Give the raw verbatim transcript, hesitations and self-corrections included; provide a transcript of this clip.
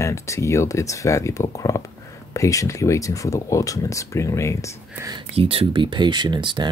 To yield its valuable crop, patiently waiting for the autumn and spring rains. You too be patient and stand.